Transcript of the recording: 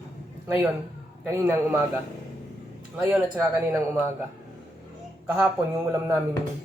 Ngayon, kaninang umaga. Ngayon at saka kaninang umaga. Kahapon, yung ulam namin.